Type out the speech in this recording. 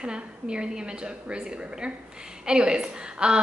Kind of mirror the image of Rosie the Riveter. Anyways,